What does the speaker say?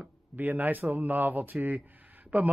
Be a nice little novelty. But